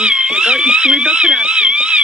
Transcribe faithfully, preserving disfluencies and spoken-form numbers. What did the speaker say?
I szły do pracy.